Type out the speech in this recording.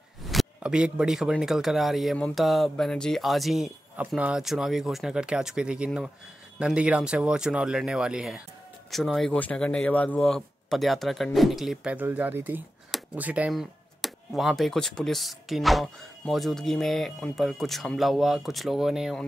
अभी एक बड़ी खबर निकल कर आ रही है। ममता बनर्जी आज ही अपना चुनावी घोषणा करके आ चुकी थी कि नंदीग्राम से वो चुनाव लड़ने वाली है। चुनावी घोषणा करने के बाद वो पदयात्रा करने निकली, पैदल जा रही थी। उसी टाइम वहाँ पे कुछ पुलिस की मौजूदगी में उन पर कुछ हमला हुआ। कुछ लोगों ने।